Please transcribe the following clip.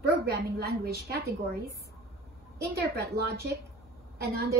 Programming language categories, interpret logic, and